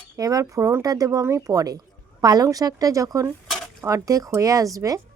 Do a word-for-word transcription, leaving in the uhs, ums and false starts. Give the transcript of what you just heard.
এবার ফোড়নটা দেবো আমি পরে। পালং শাকটা যখন অর্ধেক হয়ে আসবে।